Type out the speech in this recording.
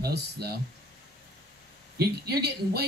Posts, though. You're getting way